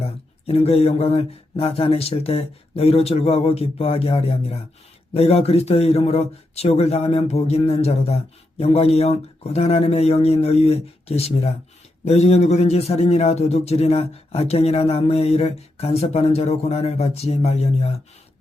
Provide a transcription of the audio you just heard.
이는 그의 영광을 나타내실 때 너희로 즐거워하고 기뻐하게 하려 함이라. 너희가 그리스도의 이름으로 치욕을 당하면 복이 있는 자로다. 영광의 영 곧 하나님의 영이 너희 위에 계심이라. 너희 중에 누구든지 살인이나 도둑질이나 악행이나 남의 일을 간섭하는 자로 고난을 받지 말려니와.